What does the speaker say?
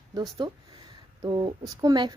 दोस्तों। तो उसको मैं।